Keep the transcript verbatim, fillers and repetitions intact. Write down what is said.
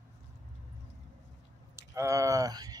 Uh,